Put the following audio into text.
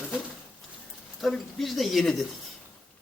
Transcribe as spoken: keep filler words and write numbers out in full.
Tabii biz de yeni dedik.